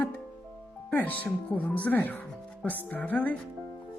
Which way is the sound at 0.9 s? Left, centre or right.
Centre.